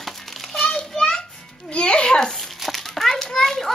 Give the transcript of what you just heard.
Hey, yes. Yes. I play.